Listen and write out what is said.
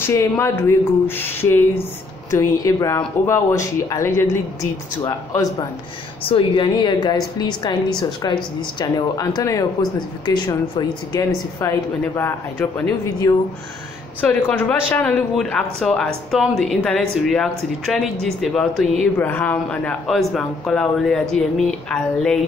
Uche Maduagwu shades Toyin Abraham over what she allegedly did to her husband. So if you are new here, guys, please kindly subscribe to this channel and turn on your post notification for you to get notified whenever I drop a new video. So the controversial Nollywood actor has stormed the internet to react to the trending gist about Toyin Abraham and her husband Kolawole Ajeyemi.